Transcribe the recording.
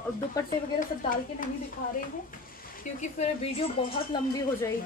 दुपट्टे वगैरह सब डाल के नहीं दिखा रही हूँ क्योंकि फिर वीडियो बहुत लंबी हो जाएगी।